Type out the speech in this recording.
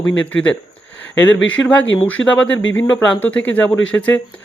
অভিনেত্রীদের। এদের বেশিরভাগই মুর্শিদাবাদের বিভিন্ন প্রান্ত থেকে যেমন এসেছে।